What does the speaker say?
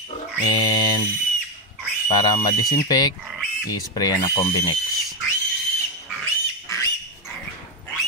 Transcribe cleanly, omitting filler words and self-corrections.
And para ma-disinfect, i-sprayan ng Combinex.